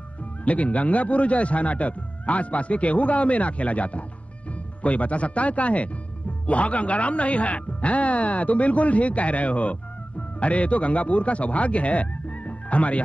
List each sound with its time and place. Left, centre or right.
0.5 s speech: left